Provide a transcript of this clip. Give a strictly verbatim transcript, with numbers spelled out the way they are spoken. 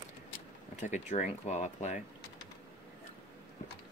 I'll take a drink while I play.